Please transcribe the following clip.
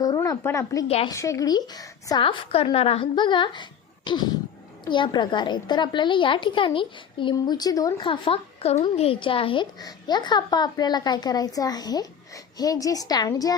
करून आपण आपली गॅस शेगडी साफ करणार आहोत. बघा या प्रकारे. तर आपल्याला या ठिकाणी लिंबूचे दोन खाफा करून घ्यायचे आहेत. या खापा आपल्याला काय करायचं आहे, हे जे स्टँड जे